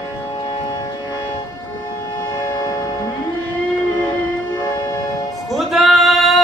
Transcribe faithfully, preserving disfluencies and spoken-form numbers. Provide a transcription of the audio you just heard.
खुदा।